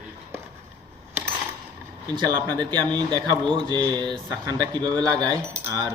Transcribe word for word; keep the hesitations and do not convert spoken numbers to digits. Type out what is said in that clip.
ইনশাল্লাহ আপনাদেরকে আমি দেখাবো যে সাখানটা কিভাবে লাগায়। আর।